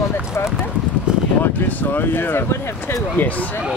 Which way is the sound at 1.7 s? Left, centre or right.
Left.